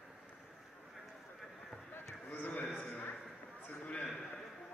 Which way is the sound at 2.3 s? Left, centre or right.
Left.